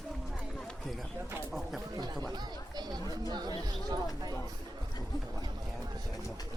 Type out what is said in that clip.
โอเคครับ ออกจากประตูสวรรค์ ประตูสวรรค์แล้วจะเดินลง